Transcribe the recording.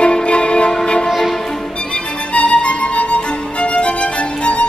(no speech)